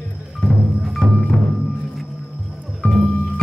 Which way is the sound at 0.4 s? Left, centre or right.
Centre.